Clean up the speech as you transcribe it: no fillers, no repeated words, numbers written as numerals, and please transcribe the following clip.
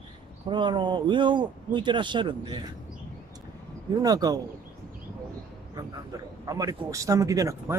これは上を向いてらっしゃるんで、世の中を、なんだろう、あまりこう下向きでなく前